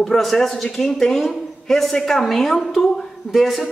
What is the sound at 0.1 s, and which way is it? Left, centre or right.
A man's voice, centre.